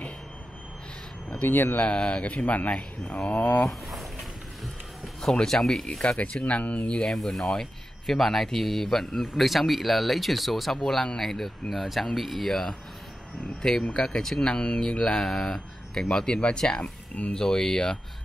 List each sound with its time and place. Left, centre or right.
1.5 s speech: left
1.8 s speech: left
3.6 s a sound: centre
5.3 s speech: centre